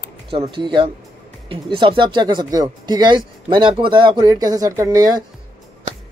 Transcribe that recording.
चलो ठीक है, इस हिसाब से आप चेक कर सकते हो। ठीक है, मैंने आपको बताया आपको रेट कैसे सेट करने हैं।